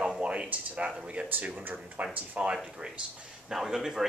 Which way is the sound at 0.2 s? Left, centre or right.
Right.